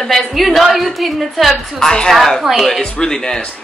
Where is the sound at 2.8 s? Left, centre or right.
Left.